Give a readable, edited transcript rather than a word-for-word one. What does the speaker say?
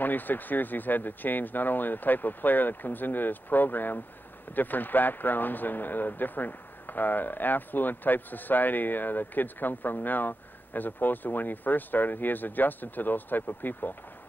26 years he's had to change not only the type of player that comes into his program, different backgrounds and different affluent type society that kids come from now, as opposed to when he first started. He has adjusted to those type of people.